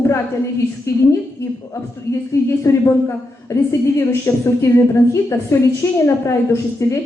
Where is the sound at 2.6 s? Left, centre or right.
Left.